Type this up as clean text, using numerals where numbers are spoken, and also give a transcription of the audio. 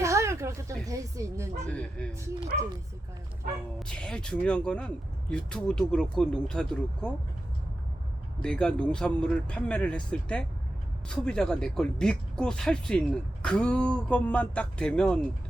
하면 그렇게 좀 될 수 있는지 팁이 좀 있을까요? 제일 중요한 거는 유튜브도 그렇고 농사도 그렇고 내가 농산물을 판매를 했을 때 소비자가 내 걸 믿고 살 수 있는 그것만 딱 되면.